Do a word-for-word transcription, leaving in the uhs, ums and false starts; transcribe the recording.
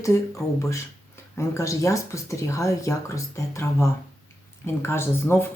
Ти робиш? А він каже: "Я спостерігаю, як росте трава". Він каже, знов.